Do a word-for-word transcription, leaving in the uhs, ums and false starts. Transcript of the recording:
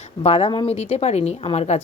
বাদাম আমি দিতে পারিনি, আমার কাছে।